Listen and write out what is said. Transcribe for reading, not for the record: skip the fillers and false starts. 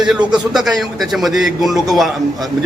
लोक सुद्धा काही त्याच्यामध्ये एक दोन लोक म्हणजे.